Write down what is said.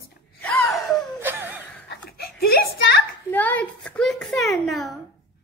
Did it stuck? No, it's quicksand now.